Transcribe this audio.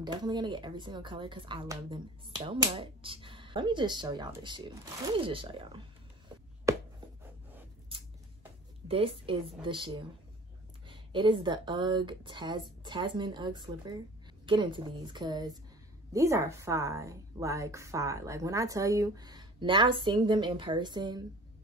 I'm definitely gonna get every single color because I love them so much. Let me just show y'all this shoe. Let me just show y'all. This is the shoe. It is the UGG Tasman UGG slipper. Get into these because these are fire, like fire. Like when I tell you, now seeing them in person,